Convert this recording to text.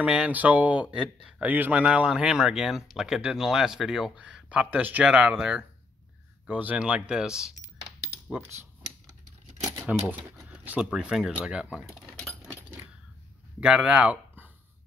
Man, so I used my nylon hammer again, like I did in the last video. Pop this jet out of there. Goes in like this. Whoops. Thimble, slippery fingers I got my. Got it out.